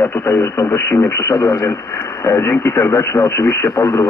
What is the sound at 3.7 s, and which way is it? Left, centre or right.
Speech, left.